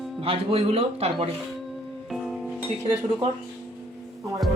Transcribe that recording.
ভাজবো এগুলো, তারপরে তুই খেতে শুরু কর। আমার।